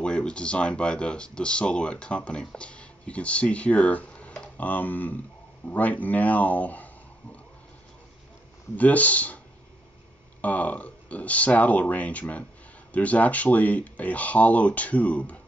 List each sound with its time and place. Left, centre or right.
0.0 s speech: centre
8.7 s speech: centre
10.4 s speech: centre